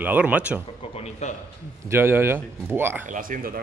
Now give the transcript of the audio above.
Macho. Coconizada. Ya. Buah. El asiento también.